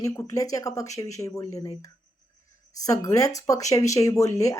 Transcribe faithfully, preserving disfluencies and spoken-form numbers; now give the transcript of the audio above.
कुठल्याच एका पक्षाविषयी बोलले नाहीत, सगळ्याच पक्षाविषयी बोलले.